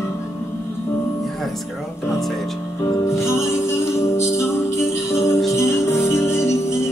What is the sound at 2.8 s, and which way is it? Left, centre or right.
Music, left.